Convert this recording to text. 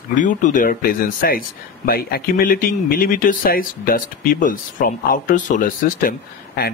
Grew to their present size by accumulating millimeter-sized dust pebbles from outer solar system and